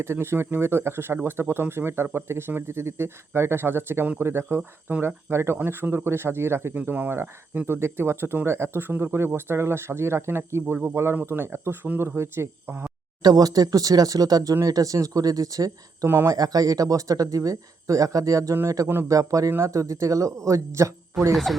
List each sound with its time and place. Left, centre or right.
0.0 s speech: right
6.7 s speech: right
7.7 s speech: right
13.3 s speech: right
19.5 s speech: right
21.2 s speech: centre